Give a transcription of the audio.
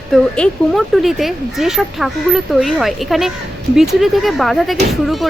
তো এই কুমোরটুলিতে যেসব ঠাকুরগুলো তৈরি হয়, এখানে বিচুলি থেকে বাঁধা থেকে শুরু করে।